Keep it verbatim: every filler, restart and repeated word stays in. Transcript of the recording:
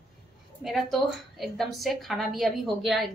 मेरा तो एकदम से खाना भी अभी हो गया।